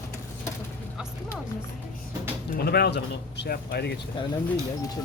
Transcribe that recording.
Askı mı aldınız? Onu ben alacağım, onu şey yap, ayrı geçelim. Ya önemli değil ya, geçelim.